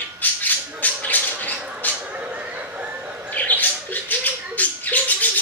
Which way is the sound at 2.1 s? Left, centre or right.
Centre.